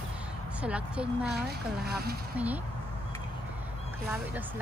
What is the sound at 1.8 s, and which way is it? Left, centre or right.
Speech, right.